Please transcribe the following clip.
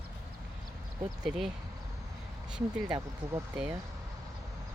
꽃들이 힘들다고 무겁대요.